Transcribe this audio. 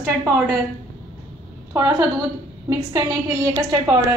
Custard powder, थोड़ा सा दूध मिक्स करने के लिए कस्टर्ड पाउडर।